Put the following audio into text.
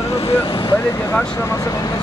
Belediye karşılaması.